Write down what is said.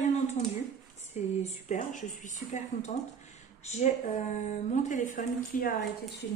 Rien entendu, c'est super, je suis super contente. J'ai mon téléphone qui a arrêté de filmer.